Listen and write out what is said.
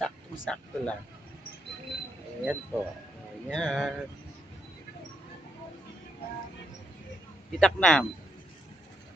Saktong-sakto lang. Ayan po. Ayan. Pitaknam.